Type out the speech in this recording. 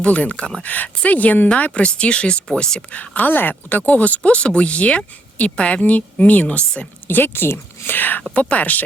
Цибулинками. Це є найпростіший спосіб, але у такого способу є і певні мінуси. Які? По-перше,